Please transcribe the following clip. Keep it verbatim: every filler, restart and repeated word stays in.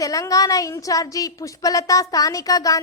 Telangana incharge Pushpalatha, స్థానిక గాంధీ.